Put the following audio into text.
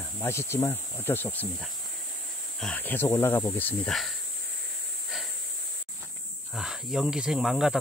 맛있지만 어쩔 수 없습니다. 계속 올라가 보겠습니다. 연기색 망가닥.